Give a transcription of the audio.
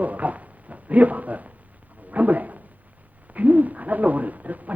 பெரியப்பா, அவன் உடம்புல ஸ்கின் கலர்ல ஒரு ட்ரெஸ்.